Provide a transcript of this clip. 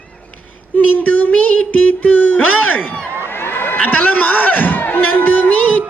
ನಿಂದು ಮೀಟಿತು. ಏಯ್! ಅದಲ್ಲಮ್ಮ. ನಂದು.